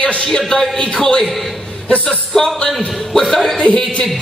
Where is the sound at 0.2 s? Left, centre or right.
Centre.